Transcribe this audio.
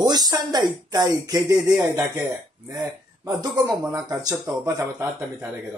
どうしたんだ一体、KDDI だけ。ね。まあ、ドコモもなんかちょっとバタバタあったみたいだけど。